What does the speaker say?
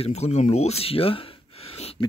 Im Grunde genommen los hier mit